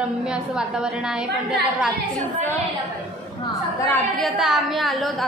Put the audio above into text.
रम्य असं वातावरण आहे, पण ते आता रात्रीचं, हां, तर रात्री आता आम्ही आलो.